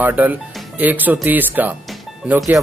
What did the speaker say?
Model 130 का। Nokia.